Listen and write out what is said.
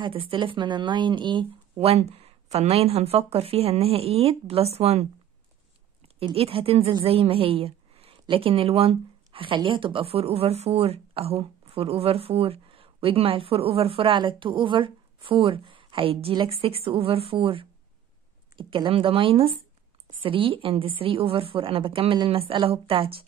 هتستلف من ال 9 إيه؟ 1. فال 9 هنفكر فيها انها 8 plus 1، ال 8 هتنزل زي ما هي، لكن ال 1 هخليها تبقى 4 over 4 اهو، 4 over 4، واجمع ال 4 over 4 على ال 2 over 4 هيدي لك 6 over 4. الكلام ده minus 3 and 3 over 4. أنا بكمل المسألة اهو بتاعتي.